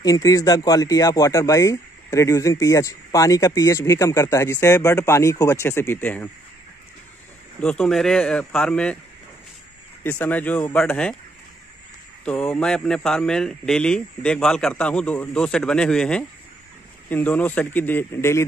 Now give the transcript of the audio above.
Increase the quality of water by reducing pH, पानी का pH भी कम करता है, जिससे बर्ड पानी खूब अच्छे से पीते हैं। दोस्तों, मेरे फार्म में इस समय जो बर्ड हैं, तो मैं अपने फार्म में डेली देखभाल करता हूं। दो सेट बने हुए हैं, इन दोनों सेट की डेली।